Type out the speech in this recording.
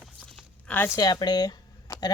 આ છે આપણે.